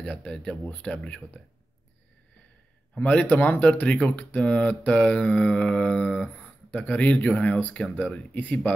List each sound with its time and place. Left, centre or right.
0.0 s speech: centre
3.0 s speech: left